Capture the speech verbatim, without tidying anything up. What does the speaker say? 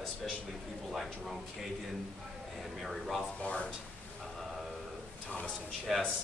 Especially people like Jerome Kagan and Mary Rothbart, uh, Thomas and Chess.